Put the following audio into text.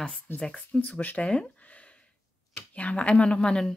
1.6. zu bestellen. Hier haben wir einmal nochmal einen